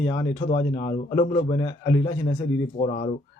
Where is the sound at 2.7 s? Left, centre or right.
Left.